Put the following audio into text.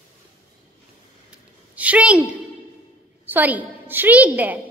Shrinked, sorry, shrieked है।